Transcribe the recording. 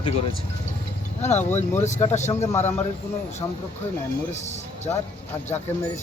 করেছে। না না, ওই মরিচ কাটার সঙ্গে মারামারির কোনো সম্পর্কই নাই। মরিচ যার আর যাকে মেরেছে।